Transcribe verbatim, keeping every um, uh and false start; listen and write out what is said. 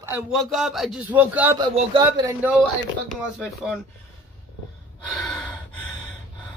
I woke up, I just woke up, I woke up, and I know I fucking lost my phone.